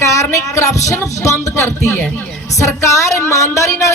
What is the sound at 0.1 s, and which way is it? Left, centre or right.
Speech, left.